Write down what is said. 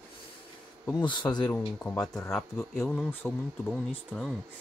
Vamos fazer um combate rápido. Eu não sou muito bom nisto, não.